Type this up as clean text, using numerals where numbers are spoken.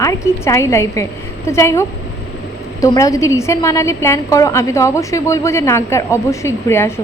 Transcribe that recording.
আর কি চাই লাইফে। তো যাই হোক, তোমরাও যদি রিসেন্ট মানালি প্ল্যান করো, আমি তো অবশ্যই বলবো যে নাগগার অবশ্যই ঘুরে আসো।